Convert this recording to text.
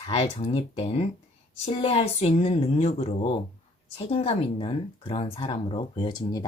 잘 정립된 신뢰할 수 있는 능력으로 책임감 있는 그런 사람으로 보여집니다.